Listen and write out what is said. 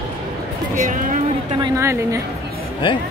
Que ahorita no hay nada de línea. ¿Eh?